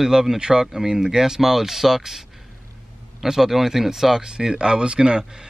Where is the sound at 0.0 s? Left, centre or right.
Centre.